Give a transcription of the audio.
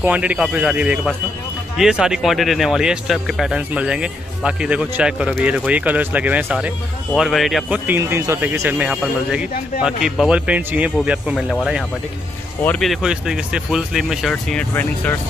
Quantity काफ़ी सारी है भैया के पास में, ये सारी क्वांटिटी रहने वाली है। इस टाइप के पैटर्न्स मिल जाएंगे। बाकी देखो चेक करो, ये देखो ये कलर्स लगे हुए हैं सारे, और वैरायटी आपको 300-300 रुपये की सेल में यहाँ पर मिल जाएगी। बाकी बबल प्रिंट चाहिए वो भी आपको मिलने वाला है यहाँ पर, ठीक। और भी देखो इस तरीके से फुल स्लीव में शर्ट्स चाहिए, ट्रेंडिंग शर्ट्स।